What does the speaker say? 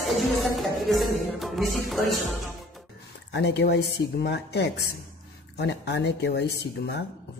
Education એપ્લિકેશનને visit કરી શકો છો. આને કહેવાય સિગ્મા એક્સ અને આને કહેવાય સિગ્મા.